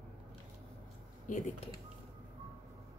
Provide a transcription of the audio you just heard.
ये देखिए।